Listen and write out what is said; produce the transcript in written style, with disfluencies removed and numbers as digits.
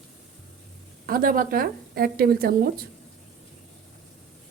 আদা বাটা 1 টেবিল চামচ।